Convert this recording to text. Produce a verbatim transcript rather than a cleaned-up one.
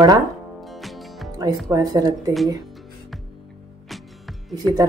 बड़ा, और इसको ऐसे रख देंगे। इसी तरह।